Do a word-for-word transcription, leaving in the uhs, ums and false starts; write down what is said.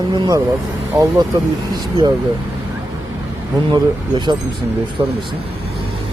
Yangınlar var. Allah tabii hiçbir yerde bunları yaşatmasın, göstermesin.